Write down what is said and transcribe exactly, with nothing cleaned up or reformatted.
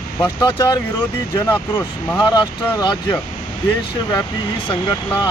भ्रष्टाचार विरोधी जन आक्रोश महाराष्ट्र राज्य देशव्यापी ही संघटना.